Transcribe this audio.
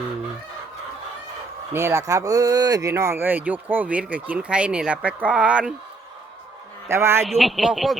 นี่แหละครับ เอ้ยพี่น้องเอ้ยยุคโควิดก็กินไข่นี่แหละไปก่อน แต่ว่ายุคบ่โค